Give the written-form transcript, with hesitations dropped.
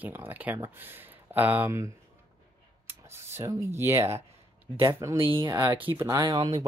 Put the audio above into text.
On the camera. So yeah, definitely keep an eye on the